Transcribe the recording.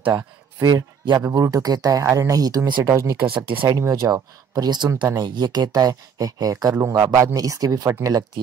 फिर यहाँ पे बोरुतो कहता है अरे नहीं तुम इसे डॉज नहीं कर सकते, साइड में हो जाओ। पर ये सुनता नहीं, ये कहता है हे कर लूंगा। बाद में इसके भी फटने लगती है।